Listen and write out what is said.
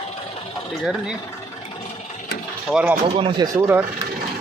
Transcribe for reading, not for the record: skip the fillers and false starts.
આપણી જર્ની. સવારમાં પગવાનું છે સુરત.